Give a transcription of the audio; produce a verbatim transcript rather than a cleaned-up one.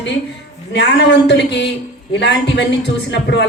జ్ఞానవంతులకి ఇలాంటివన్నీ చూసినప్పుడు.